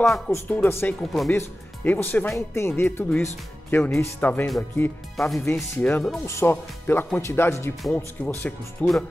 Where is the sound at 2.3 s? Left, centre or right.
Left.